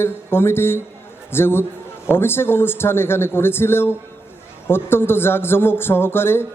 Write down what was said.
Committee যে অভিষেক অনুষ্ঠান এখানে করেছিল অত্যন্ত জাঁকজমক সহকারে।